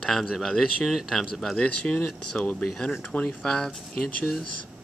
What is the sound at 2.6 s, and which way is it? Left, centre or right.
Speech, centre.